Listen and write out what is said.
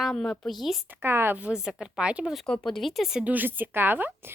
Там поїздка в Закарпаття, обов'язково подивіться, це дуже цікаво.